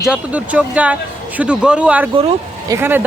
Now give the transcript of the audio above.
যতদূর চোখ যায় শুধু গরু আর গরু। এখানে।